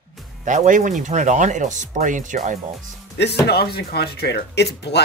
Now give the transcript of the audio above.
That way, when you turn it on, it'll spray into your eyeballs. This is an oxygen concentrator. It's black.